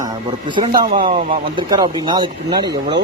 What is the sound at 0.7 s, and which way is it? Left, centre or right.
A man's voice, right.